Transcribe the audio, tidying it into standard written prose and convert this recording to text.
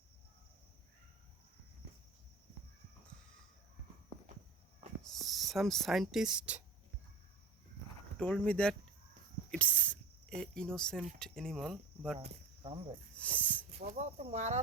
Some scientist told me that it's a innocent animal, but বাবা তো মারা।